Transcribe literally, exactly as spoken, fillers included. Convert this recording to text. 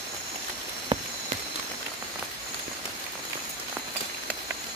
(no speech)